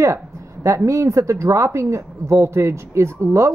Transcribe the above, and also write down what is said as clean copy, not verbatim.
That means that the dropping voltage is lower.